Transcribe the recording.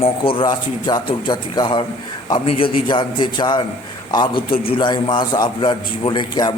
মকর রাশির জাতক জাতিকা হন, আপনি যদি জানতে চান আগত জুলাই মাস আপনার জীবনে কেমন।